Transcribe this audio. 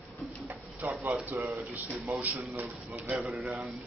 Talk about just the emotion of having it on.